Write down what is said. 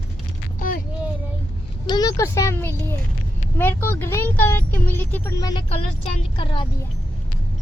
और ये रही, दोनों को सेम मिली है। मेरे को ग्रीन कलर की मिली थी, पर मैंने कलर चेंज करवा दिया।